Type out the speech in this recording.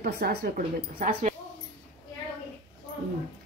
ಸ್ವಲ್ಪ ಸಾಸಿವೆ ಕೊಡಬೇಕು, ಸಾಸಿವೆ.